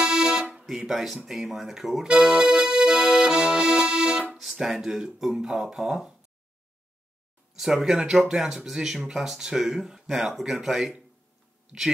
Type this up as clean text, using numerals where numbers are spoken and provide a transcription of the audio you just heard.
E bass and E minor chord. Standard Oompah. So we're going to drop down to position +2. Now we're going to play G